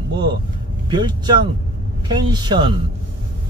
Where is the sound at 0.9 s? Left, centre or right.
Centre.